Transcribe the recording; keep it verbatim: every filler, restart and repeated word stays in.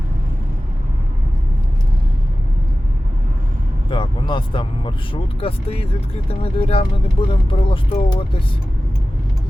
Так, у нас там маршрутка стоїть з відкритими дверями, не будемо перелаштовуватись.